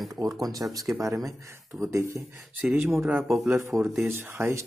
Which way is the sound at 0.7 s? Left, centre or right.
Right.